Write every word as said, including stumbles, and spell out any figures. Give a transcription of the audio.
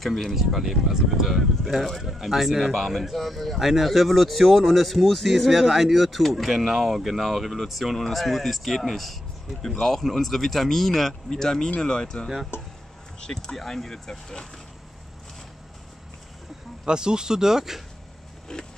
Können wir hier nicht überleben. Also bitte, bitte Äh, Leute, ein bisschen eine- Erbarmen. Eine Revolution ohne Smoothies wäre ein Irrtum. Genau, genau. Revolution ohne Smoothies geht nicht. Wir brauchen unsere Vitamine. Vitamine, Leute. Ja. Schickt sie ein, die Rezepte. Was suchst du, Dirk?